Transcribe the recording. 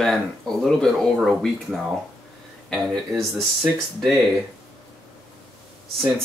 Been a little bit over a week now, and it is the 6th day since